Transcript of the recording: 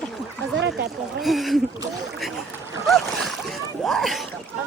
А зараз тепло.